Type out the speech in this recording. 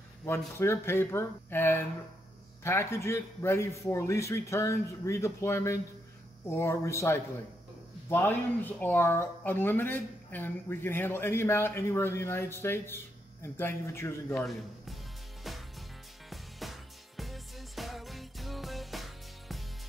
Run clear paper and package it ready for lease returns, redeployment, or recycling. Volumes are unlimited and we can handle any amount anywhere in the United States. And thank you for choosing Guardian. This is how we do it.